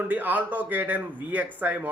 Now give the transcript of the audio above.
Alto K10 VXi.